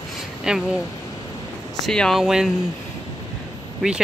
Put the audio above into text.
And we'll see y'all when we